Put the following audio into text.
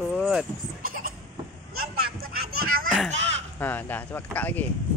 Takut. Jangan takut, adek, awas deh. Nah, dah, coba kakak lagi.